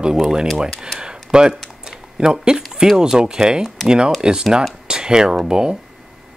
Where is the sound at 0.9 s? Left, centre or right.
Right.